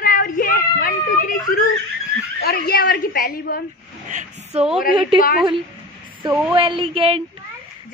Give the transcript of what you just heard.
और ये 1 2 3 शुरू। और ये ओवर की पहली ball. So beautiful, so elegant.